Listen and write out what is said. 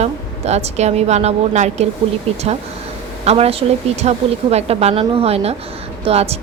তো আজকে আমি বানাবো নারকেল পুলি পিঠা। আমার আসলে পিঠা পুলি খুব একটা বানানো হয় না, তো আজকে।